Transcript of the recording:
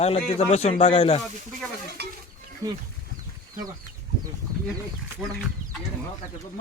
लागला तिथं बसून बघायला. कुठे गेला?